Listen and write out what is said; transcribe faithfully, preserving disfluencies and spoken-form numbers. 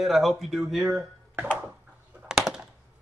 I hope you do here.